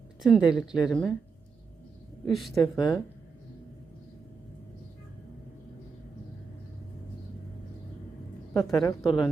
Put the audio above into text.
Bütün deliklerimi 3 defa batarak dolanıyorum.